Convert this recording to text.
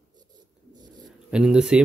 And in the same